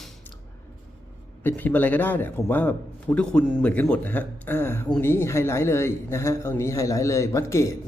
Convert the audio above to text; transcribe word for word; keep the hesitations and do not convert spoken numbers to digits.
เป็นพิมพ์อะไรก็ได้เนี่ยผมว่าแบบพุทธคุณเหมือนกันหมดนะฮะอ่าองค์นี้ไฮไลท์เลยนะฮะองค์นี้ไฮไลท์เลยวัดเกต